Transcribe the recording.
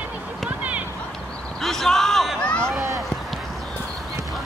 Míšo!